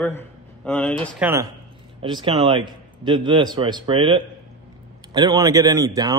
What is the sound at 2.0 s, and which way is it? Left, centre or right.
A man's voice, centre.